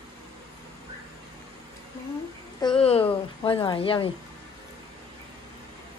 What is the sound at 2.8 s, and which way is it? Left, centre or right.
Speech, centre.